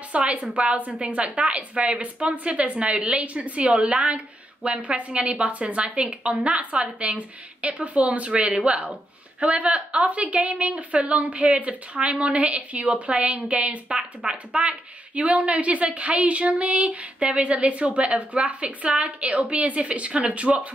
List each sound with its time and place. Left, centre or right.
0.1 s a woman's voice: right